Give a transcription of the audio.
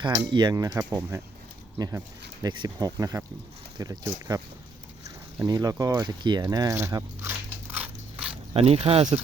คานเอียงนะครับผมฮะ นี่ครับเหล็ก 16 นะครับแต่ละจุดครับ อันนี้เราก็จะเกี่ยหน้านะครับ อันนี้ค่า